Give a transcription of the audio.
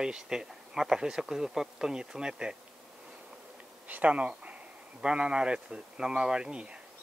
して、また不織布ポットに詰めて、下のバナナレスの周りに。